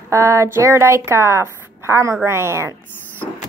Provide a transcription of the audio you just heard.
Jerad Eickhoff, Pomeranz.